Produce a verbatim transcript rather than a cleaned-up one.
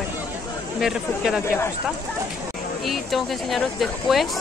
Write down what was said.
Me he refugiado aquí acostada. Y tengo que enseñaros después.